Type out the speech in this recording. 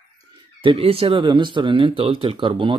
طيب إيه سبب يا مستر ان انت قلت الكربونات؟